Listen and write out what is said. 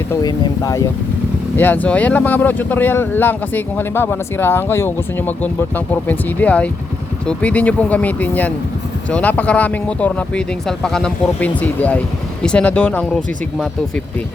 2 mm tayo. Ayan, so ayan lang mga bro, tutorial lang kasi kung halimbawa nasiraan kayo, kung gusto nyo mag-convert ng 4 pin CDI, so pwede nyo pong gamitin yan. So napakaraming motor na pwedeng salpakan ng 4 pin CDI. Isa na doon ang Rusi Sigma 250.